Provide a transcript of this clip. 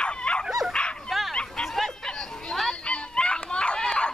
Да. Финальная прямая.